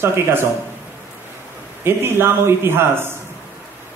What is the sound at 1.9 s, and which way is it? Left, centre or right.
A man's voice, right.